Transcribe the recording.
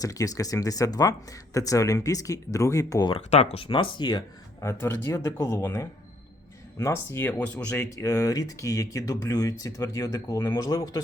Васильківська, 72, ТЦ Олімпійський, другий поверх. Також у нас є тверді одеколони. У нас є ось уже рідкі, які дублюють ці тверді одеколони. Можливо, хтось.